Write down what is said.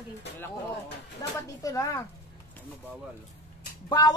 Oo. Dapat dito lang. Ano, bawal. Bawal.